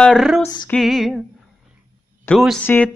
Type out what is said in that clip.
По-русски тусит.